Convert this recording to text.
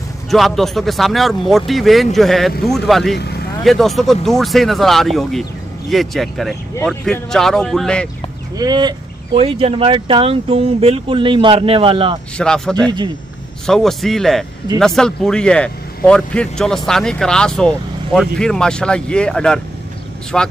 जो आप दोस्तों के सामने, और मोटी वेन जो है दूध वाली, ये दोस्तों को दूर से ही नजर आ रही होगी, ये चेक करें। और फिर चारों गुल्ले, ये कोई जानवर टांग टूंग बिल्कुल नहीं मारने वाला, शराफत है जी, सौ असील है, नस्ल पूरी है। और फिर चोलस्तानी क्रॉस हो, और फिर माशाल्लाह ये अडर। अशफाक।